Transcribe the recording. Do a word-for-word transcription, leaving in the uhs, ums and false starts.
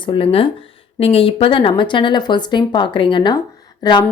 சொல்லுங்கள். நீங்கள் இப்போ தான் நம்ம சேனலை ஃபர்ஸ்ட் டைம் பார்க்குறீங்கன்னா ராம்.